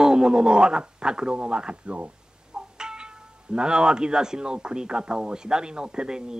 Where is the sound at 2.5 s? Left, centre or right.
Right.